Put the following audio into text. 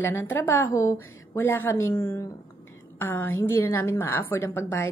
Ng trabaho, wala kaming, hindi na namin ma-afford ang pagbayad.